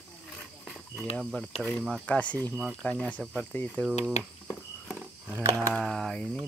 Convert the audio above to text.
Dia berterima kasih makanya seperti itu. Nah, ini.